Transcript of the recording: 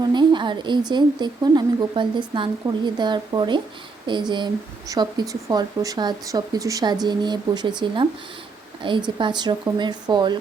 আর এই যে দেখুন, আমি গোপালদের স্নান করিয়ে দেওয়ার পরে এই যে সব কিছু ফল প্রসাদ সব কিছু সাজিয়ে নিয়ে বসেছিলাম। এই যে 5 রকমের ফল।